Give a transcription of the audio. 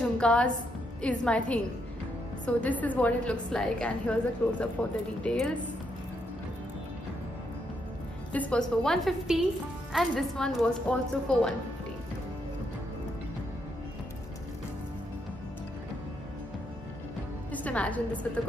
Jhumkas is my thing. So this is what it looks like, and here's a close-up for the details. This was for 150 and this one was also for 150. Just imagine this with a